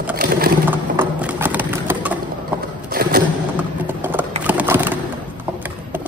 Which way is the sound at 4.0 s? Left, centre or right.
Centre.